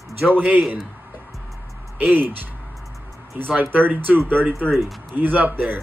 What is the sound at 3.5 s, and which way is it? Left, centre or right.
Speech, right.